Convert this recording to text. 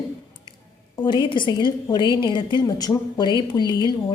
ஒரே திசையில், ஒரே நேரத்தில் மற்றும் ஒரே புள்ளியில்.